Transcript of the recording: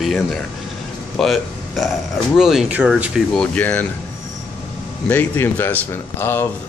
Be in there. But I really encourage people, again, make the investment of